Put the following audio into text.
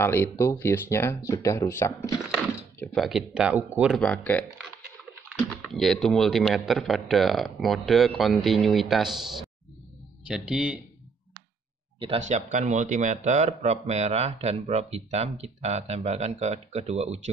Itu fuse-nya sudah rusak. Coba kita ukur pakai yaitu multimeter pada mode kontinuitas. Jadi kita siapkan multimeter, probe merah dan probe hitam, kita tempelkan ke kedua ujung.